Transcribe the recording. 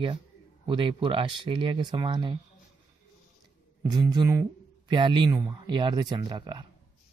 गया। उदयपुर ऑस्ट्रेलिया के समान है। झुंझुनू प्यालीनुमा या अर्धचंद्राकार।